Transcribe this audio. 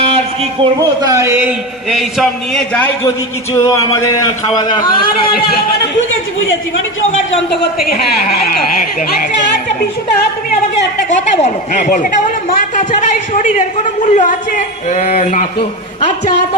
আর কি করবো, তা এই এই সব নিয়ে যাই, যদি কিছু আমাদের খাওয়া দাওয়া। আরে আরে, মানে বুঝেছি বুঝেছি, মানে জোগাড় যন্ত্র করতে গেছি। হ্যাঁ, একদম, একদম, আচ্ছা আচ্ছা একদম। বিশুদা, তুমি আমাকে একটা কথা বলো। হ্যাঁ, বলো। সেটা হলো, মাথা ছাড়া এই শরীরের কোনো মূল্য আছে? না তো। আচ্ছা।